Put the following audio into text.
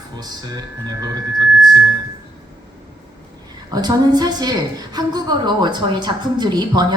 Fosse un errore di traduzione. 저는 사실 한국어로 저의 작품들이 번역